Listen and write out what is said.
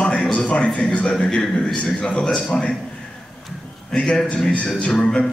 Funny, it was a funny thing because they've been giving me these things, and I thought, that's funny. And he gave it to me. He said, to remember.